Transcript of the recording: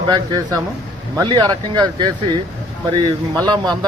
Back చేశాము. మళ్ళీ ఆ రకంగా చేసి మరి మళ్ళా అందరు.